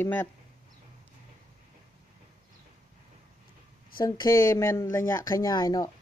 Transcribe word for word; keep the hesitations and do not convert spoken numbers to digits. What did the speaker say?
ແມັດ ເຊິ່ງ K ແມ່ນໄລຍະຂະຫຍາຍເນາະ.